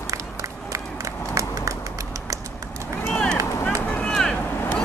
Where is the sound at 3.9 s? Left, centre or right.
Centre.